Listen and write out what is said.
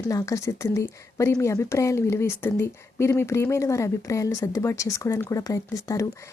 ఆకర్షిస్తుంది మరియు మీ అభిప్రాయాలను విలువ ఇస్తుంది. మీరు మీ ప్రియమైన వారి అభిప్రాయాలను సర్దుబాటు చేసుకోవడానికి కూడా ప్రయత్నిస్తారు.